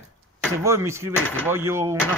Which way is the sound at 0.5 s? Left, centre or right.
Centre.